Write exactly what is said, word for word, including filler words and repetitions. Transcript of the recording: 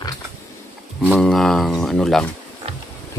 Mga ano lang.